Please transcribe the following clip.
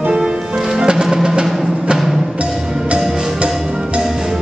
(no speech)